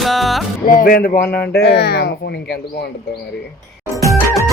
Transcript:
నువ్వే ఎంత బాగున్నావు అంటే మీ అమ్మ ఫోన్ ఇంకెంత బాగుంటుందో మరి.